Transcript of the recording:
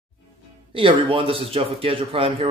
Hey everyone, this is Jeff with Gadget Prime here.